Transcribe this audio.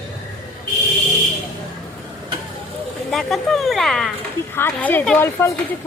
দেখো তোমরা কি খাচ্ছে, জল ফল কিছু।